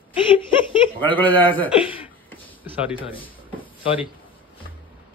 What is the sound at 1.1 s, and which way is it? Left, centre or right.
Speech, centre.